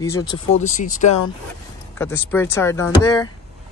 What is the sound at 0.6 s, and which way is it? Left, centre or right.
Speech, left.